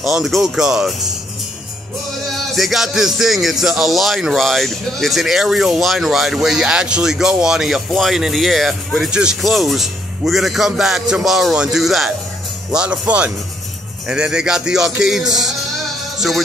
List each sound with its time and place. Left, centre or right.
0.0 s a man's voice: centre
2.5 s speech: centre
9.1 s a man's voice: centre
9.4 s speech: centre
12.7 s a man's voice: centre